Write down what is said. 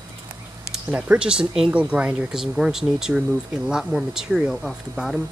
And I purchased an angle grinder because I'm going to need to remove a lot more material off the bottom.